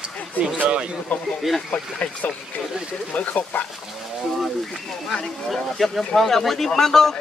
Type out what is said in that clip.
នេះក្រោយ វាណា ខុចដៃសុំគេមើលខុសបាក់ ជិបខ្ញុំផង មួយនេះបានដង។